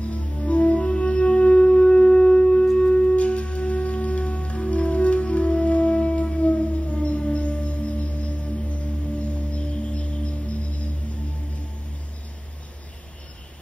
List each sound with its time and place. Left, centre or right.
0.1 s music: left